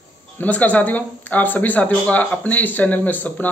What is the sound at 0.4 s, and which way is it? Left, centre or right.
Speech, left.